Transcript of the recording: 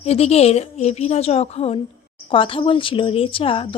এদিকে এভিরা যখন কথা বলছিল, রেচা।